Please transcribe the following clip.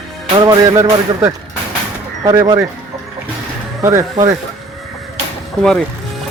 അങ്ങനെ മാറി, എല്ലാവരും മാറിക്കൊടുത്തേ. മാറിയേ മാറിയേ മാറിയേ മാറിയേ മാറി.